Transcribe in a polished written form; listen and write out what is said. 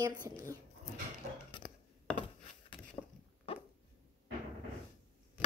Anthony.